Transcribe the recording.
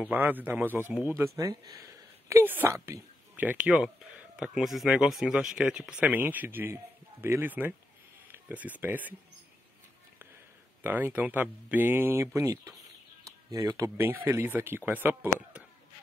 Vaso e dar mais umas mudas, né? Quem sabe? Porque aqui, ó, tá com esses negocinhos, acho que é tipo semente deles, né? Dessa espécie. Tá? Então tá bem bonito. E aí eu tô bem feliz aqui com essa planta.